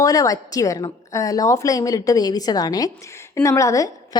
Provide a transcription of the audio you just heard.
വറ്റി വരണം. ലോ ഫ്ലെയിമിലിട്ട് വേവിച്ചതാണേ. ഇനി നമ്മളത്